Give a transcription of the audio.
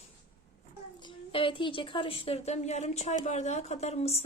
Evet, iyice karıştırdım. Yarım çay bardağı kadar mısır.